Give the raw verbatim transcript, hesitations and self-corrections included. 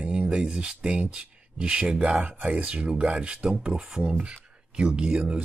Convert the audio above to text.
Ainda existente de chegar a esses lugares tão profundos que o guia nos